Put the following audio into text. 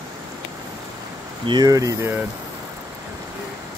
Beauty, dude.